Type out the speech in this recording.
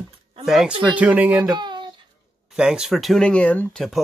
Thanks for tuning in to.